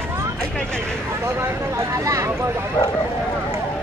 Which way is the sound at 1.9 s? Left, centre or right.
Right.